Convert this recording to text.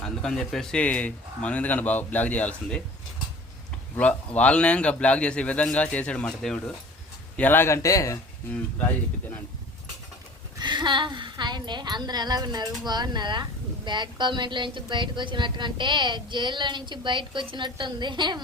అందుకని చెప్పేసి మనం ఎందుకంటే బ్లాక్ చేయాల్సింది. వాళ్ళనే ఇంకా బ్లాక్ చేసే విధంగా చేశాడు మాట దేవుడు. ఎలాగంటే రాజు చెప్పిద్దానండి. హాయ్ అండి, అందరు ఎలా ఉన్నారు? బాగున్నారా? బ్యాడ్ కామెంట్ల నుంచి బయటకు వచ్చినట్టు అంటే జైల్లో నుంచి బయటకు వచ్చినట్టుంది.